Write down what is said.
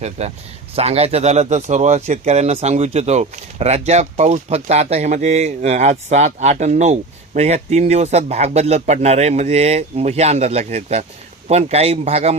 सांगायचं झालं तर सर्व शेतकऱ्यांना सांगू इच्छितो, राज्यात पाऊस फक्त आता ह्यामध्ये आज 7, 8 आणि 9 म्हणजे ह्या 3 दिवसात भाग बदलत पडणार आहे, म्हणजे हे अंदाज लक्षात येतात. पण काही भागामध्ये.